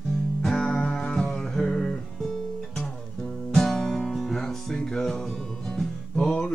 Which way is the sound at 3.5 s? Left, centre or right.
Centre.